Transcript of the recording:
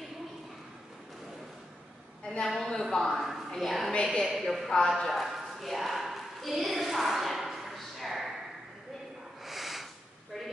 And then we'll move on, and you can make it your project. Yeah. It is a project, for sure. A big project. Ready?